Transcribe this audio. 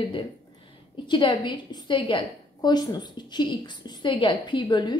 1-dir. 2-də 1 üstə gəl kosinus 2x üstə gəl pi bölü.